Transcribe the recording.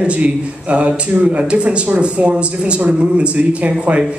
Energy to different sort of forms, different sort of movements that you can't quite